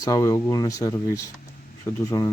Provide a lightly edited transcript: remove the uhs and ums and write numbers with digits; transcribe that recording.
Cały ogólny serwis przedłużony.